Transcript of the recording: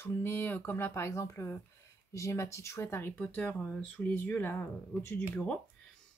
Sous le nez, comme là par exemple, j'ai ma petite chouette Harry Potter sous les yeux, là, au-dessus du bureau.